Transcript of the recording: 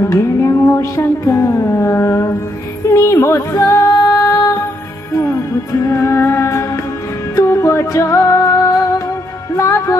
月亮我山沟，你莫走，我不走，独过舟，拉过。